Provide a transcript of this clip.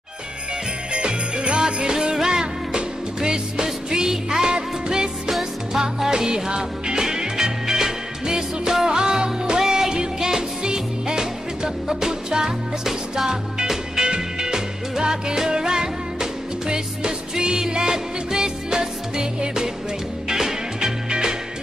Rocking around the Christmas tree at the Christmas party hop. Mistletoe hung where you can see every couple tries to stop. Rocking around the Christmas tree, let the Christmas spirit ring.